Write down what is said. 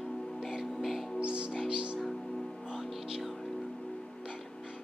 Per me stessa, ogni giorno, per me.